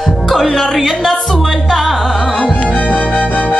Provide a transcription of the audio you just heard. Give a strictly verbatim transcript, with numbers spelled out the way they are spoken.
Con la rienda suelta.